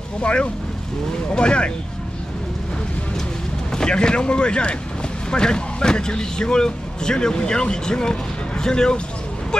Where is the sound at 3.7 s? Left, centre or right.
Centre.